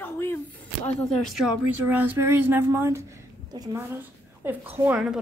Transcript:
Oh, we have, I thought they were strawberries or raspberries. Never mind. They're tomatoes. We have corn, but